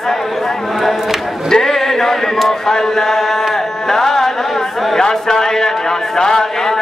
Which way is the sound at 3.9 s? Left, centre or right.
Centre.